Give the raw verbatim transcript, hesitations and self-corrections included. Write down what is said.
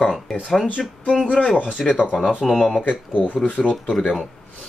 さんじゅっぷんぐらいは走れたかな、そのまま結構フルスロットルでも。